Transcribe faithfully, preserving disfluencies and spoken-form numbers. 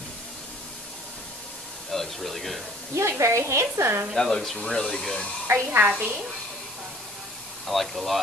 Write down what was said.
That looks really good. You look very handsome. That looks really good. Are you happy? I like it a lot.